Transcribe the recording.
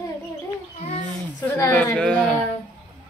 சுடுதா?